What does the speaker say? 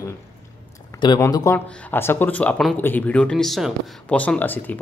ତେବେ ବନ୍ଧୁଗଣ, ଆଶା କରୁଛୁ ଆପଣଙ୍କୁ ଏହି ଭିଡ଼ିଓଟି ନିଶ୍ଚୟ ପସନ୍ଦ ଆସିଥିବ।